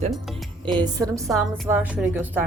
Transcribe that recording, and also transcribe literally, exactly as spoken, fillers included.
E, sarımsağımız var. Şöyle göstermek.